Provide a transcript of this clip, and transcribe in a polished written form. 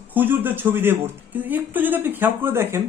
হুজুরদের ছবি দিয়ে ভর্তি। কিন্তু একটু যদি আপনি খেয়াল করে দেখেন,